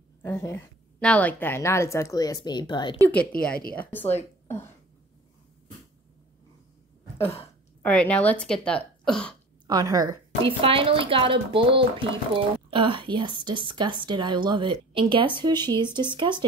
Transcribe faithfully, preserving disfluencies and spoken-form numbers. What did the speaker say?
Uh-huh. Not like that, not as ugly as me, but you get the idea. It's like, ugh. Ugh. All right, now let's get that ugh, on her. We finally got a bowl, people. Ugh, yes, disgusted. I love it. And guess who she's disgusted?